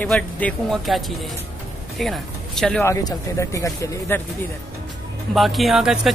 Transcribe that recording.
एक बार देखूंगा क्या चीज़ है ये, ठीक है ना। चलो आगे चलते हैं इधर टिकट के लिए, इधर दीदी इधर। बाकी यहाँ का इसका।